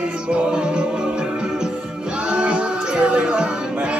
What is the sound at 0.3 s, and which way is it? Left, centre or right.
Music, centre.